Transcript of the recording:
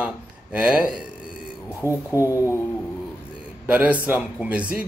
Huku Dar es Salaam kumezidi.